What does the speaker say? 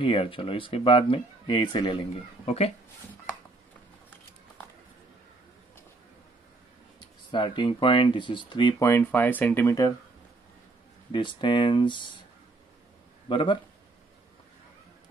Here. चलो इसके बाद में यही से ले लेंगे। Okay, starting point, this is 3.5 centimetre distance, बराबर।